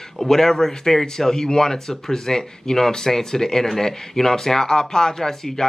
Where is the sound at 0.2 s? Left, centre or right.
Centre.